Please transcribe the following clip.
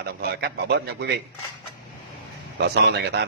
Đồng thời cắt bỏ bớt nha quý vị. Lò xo này người ta.